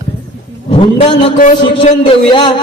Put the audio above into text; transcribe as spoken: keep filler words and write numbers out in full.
हुंडा नको, शिक्षण देऊया.